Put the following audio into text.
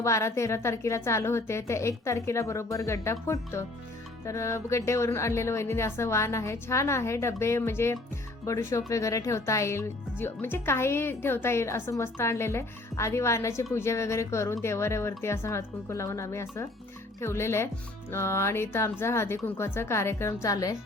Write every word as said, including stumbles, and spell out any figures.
बारा तेरा तारखेला चालू होते, त्या एक तारखेला बरोबर गड्डा फुटतो. तर अ, गड्ड्यावरून आणलेलं वहिनीने असं वाण आहे, छान आहे. डबे म्हणजे बडीशोप वगैरे ठेवता येईल, जी- म्हणजे काही ठेवता येईल असं मस्त आणलेलं आहे. आधी वाणाची पूजा वगैरे करून देवाऱ्यावरती असं हळद कुंकू लावून आम्ही असं ठेवलेलं आहे. अं, आणि इथं आमचा हळदी कुंकवाचा कार्यक्रम चालू आहे.